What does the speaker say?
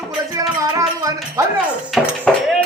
కులచేన మహారాజు.